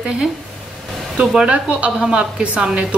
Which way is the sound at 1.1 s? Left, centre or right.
Centre.